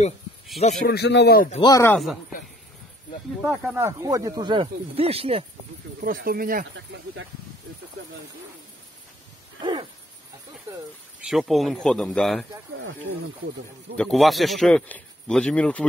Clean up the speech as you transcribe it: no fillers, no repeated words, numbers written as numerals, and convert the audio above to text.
Заспружиновал два раза. И так она ходит уже в дышле. Просто у меня... Все полным ходом, да? Да, полным ходом. Так у вас еще, Владимир, вы.